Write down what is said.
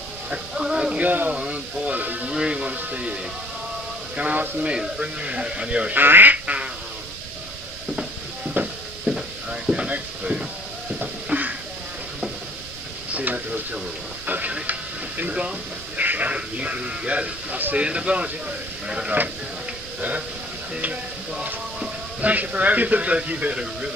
A girl and a boy that really want to see you. Can I ask them in? Bring them in. On your shirt. Okay, next please. See you at the hotel room. Okay. In the bar? Well, you got it. I'll see you in the bar, Jim. Huh? Thank you for everything. You look like you had a really